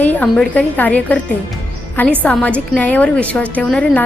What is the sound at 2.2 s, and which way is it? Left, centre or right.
A woman's voice, centre.